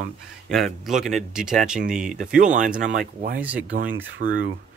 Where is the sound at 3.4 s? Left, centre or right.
Centre.